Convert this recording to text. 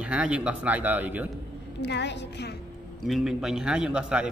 ហាយើងដោះស្រាយដោយអីគេ? ដោយសិក្ខា។ មានបញ្ហាយើងដោះស្រាយ។